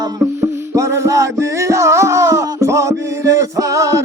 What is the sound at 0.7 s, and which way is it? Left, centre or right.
Music, right.